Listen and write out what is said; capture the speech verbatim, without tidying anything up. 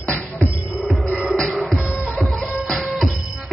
(no speech)